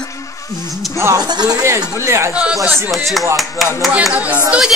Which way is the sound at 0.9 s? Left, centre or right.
Right.